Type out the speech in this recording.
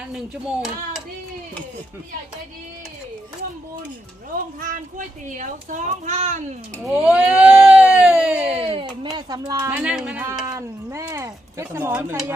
1 ชั่วโมง อ้าวที่ผู้ใหญ่ใจดี ร่วมบุญโรงทานก๋วยเตี๋ยว2,000 โอ้ย แม่สำราญ มานั่งมานั่ง 1,000แม่เพชรสมรชัย